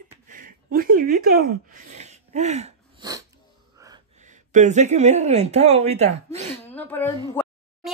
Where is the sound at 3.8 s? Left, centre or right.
Centre.